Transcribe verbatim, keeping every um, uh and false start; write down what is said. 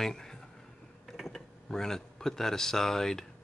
We're gonna put that aside.